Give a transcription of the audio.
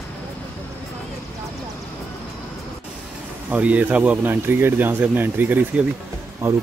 और ये था वो अपना एंट्री गेट जहाँ से हमने एंट्री करी थी अभी। और।